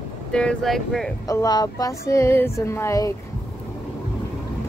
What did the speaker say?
There's like a lot of buses and like.